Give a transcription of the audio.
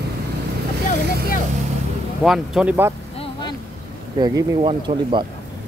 เปรี้ยวหรือไม่เปรี้ยว One 20 baht. เออ one. Yeah, give me one 20 baht.